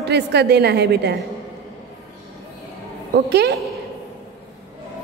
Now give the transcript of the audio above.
Trace कर देना है बेटा। ओके।